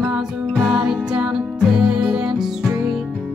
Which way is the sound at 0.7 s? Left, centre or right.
Centre.